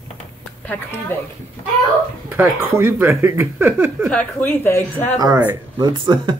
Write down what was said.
Paqui. Paqui. Paqui tablets. All right, let's.